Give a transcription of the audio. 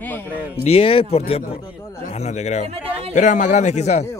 10 por 10. Ah, no te creo. Pero eran más grandes quizás.